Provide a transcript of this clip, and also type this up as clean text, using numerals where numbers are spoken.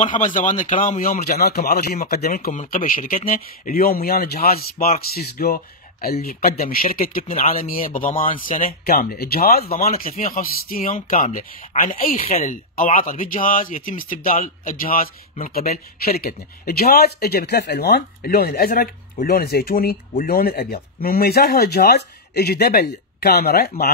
مرحبا زبائننا الكرام، واليوم رجعنا لكم عرض جديد مقدم لكم من قبل شركتنا. اليوم ويانا جهاز Spark 6 Go اللي مقدم من شركة تكنو العالمية بضمان سنة كاملة. الجهاز ضمانه 365 يوم كاملة، عن اي خلل أو عطل بالجهاز يتم استبدال الجهاز من قبل شركتنا. الجهاز اجى بثلاث ألوان، اللون الأزرق واللون الزيتوني واللون الأبيض. من مميزات هذا الجهاز اجى double camera مع.